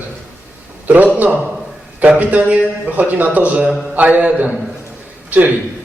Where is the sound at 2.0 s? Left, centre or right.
Right.